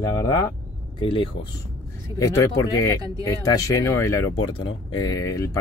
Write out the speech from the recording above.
La verdad, que lejos. Esto es Sí, pero no puedo creer la porque está cantidad de autos que hay, ¿eh? lleno el aeropuerto, ¿no? El